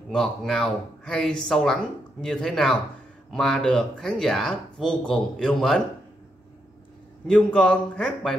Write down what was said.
Ngọt ngào hay sâu lắng như thế nào mà được khán giả vô cùng yêu mến. Nhung Con hát bài.